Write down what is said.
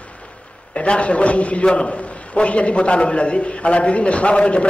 Εντάξει, εγώ συμφιλιώνομαι. Όχι για τίποτα άλλο δηλαδή, αλλά επειδή είναι Σάββατο και πρέπει.